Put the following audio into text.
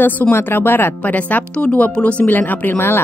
Sumatera Barat pada Sabtu 29 April malam.